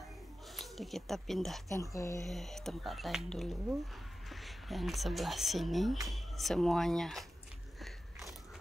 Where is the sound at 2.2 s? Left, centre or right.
Centre.